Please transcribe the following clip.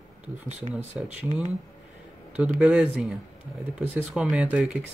Tudo funcionando certinho, tudo belezinha. Aí depois vocês comentam aí o que que